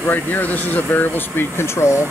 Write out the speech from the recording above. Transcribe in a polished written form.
Right here, this is a variable speed control.